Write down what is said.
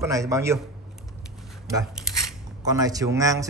Con này bao nhiêu? Đây, con này chiều ngang.